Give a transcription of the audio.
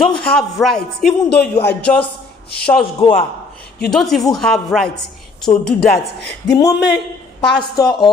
Don't have right, even though you are just church goer, you don't even have right to do that. The moment pastor.